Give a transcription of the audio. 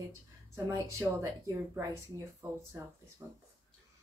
So make sure that you're embracing your full self this month.